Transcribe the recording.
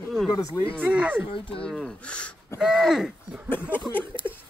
You got his legs.